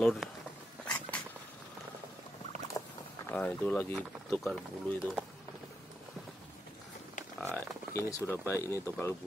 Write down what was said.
Lur. Nah, itu lagi tukar bulu itu. Nah, ini sudah baik, ini tukar.